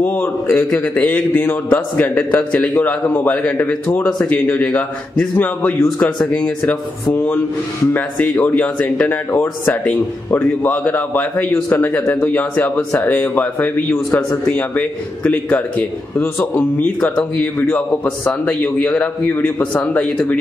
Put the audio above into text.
वो क्या कहते हैं 1 दिन और 10 घंटे तक चलेगी और आपके मोबाइल का इंटरफेस थोड़ा सा चेंज हो जाएगा, जिसमें आप यूज़ कर सकेंगे सिर्फ फ़ोन, मैसेज और यहाँ से इंटरनेट और सेटिंग। और अगर आप वाईफाई यूज़ करना चाहते हैं तो यहाँ से आप वाईफाई भी यूज़ कर सकते हैं यहाँ पे क्लिक करके। तो दोस्तों उम्मीद करता हूँ कि ये वीडियो आपको पसंद आई होगी। अगर आपको ये वीडियो पसंद आई है तो वीडियो